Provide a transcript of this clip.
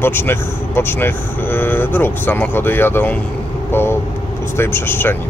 bocznych dróg. Samochody jadą po pustej przestrzeni.